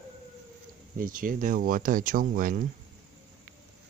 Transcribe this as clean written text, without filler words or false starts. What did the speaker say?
你觉得我的中文。